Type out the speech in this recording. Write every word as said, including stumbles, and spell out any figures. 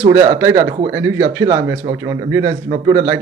ဆိုတဲ့အတိုင်းအတာတစ်ခု N U G ကဖြစ်လာမယ်ဆိုတော့ကျွန်တော်အမြဲတမ်းကျွန်တော်ပြောတဲ့ live.